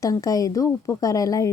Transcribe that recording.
ತನಕ ಇದು ಉಪ್ಪು ಖಾರ ಎಲ್ಲ.